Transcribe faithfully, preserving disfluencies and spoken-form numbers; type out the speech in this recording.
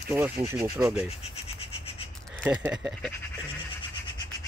Кто вас ничего не трогает.